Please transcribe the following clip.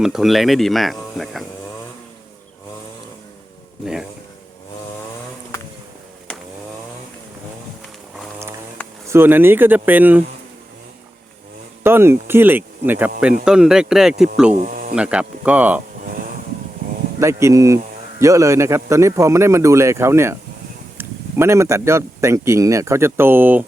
มันทนแรงได้ดีมากนะครับ เนี่ย ส่วนอันนี้ก็จะเป็นต้นขี้เหล็กนะครับ เป็นต้นแรก ๆที่ปลูกนะครับ ก็ได้กินเยอะเลยนะครับ ตอนนี้พอไม่ได้มาดูแลเขาเนี่ย ไม่ได้มาตัดยอดแต่งกิ่งเนี่ยเขาจะโต